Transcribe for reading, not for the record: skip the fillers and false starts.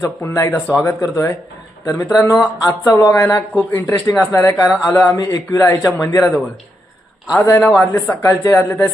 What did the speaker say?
पुन्हा एकदा स्वागत करतोय. तर मित्रांनो, आजचा व्लॉग आहे ना खूप इंटरेस्टिंग असणार आहे, कारण आलो आम्ही एकविरा आईच्या मंदिराजवळ. आज आहे ना वाजले सकाळचे वाजले ते.